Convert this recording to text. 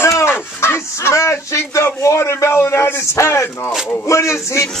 No! He's smashing the watermelon on his head! What is he